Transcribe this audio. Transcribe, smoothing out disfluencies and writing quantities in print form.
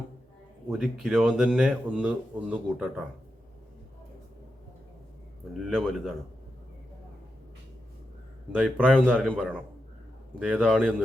1 kilo തന്നെ ഒന്ന് കൂട്ടട്ടാ. നല്ല വലുതാണ്. എന്താ അഭിപ്രായം ഒന്ന് ആരെങ്കിലും പറയണം, ഇതേതാണ് എന്ന്.